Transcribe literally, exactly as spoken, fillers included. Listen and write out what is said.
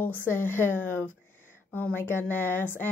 Oh my goodness.